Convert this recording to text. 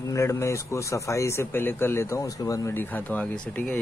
Minute में इसको सफाई से पहले कर लेता हूँ, उसके बाद मैं दिखाता हूँ आगे से, ठीक है।